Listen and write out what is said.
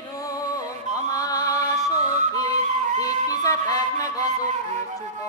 A másokét, így fizetek meg azokért csupa.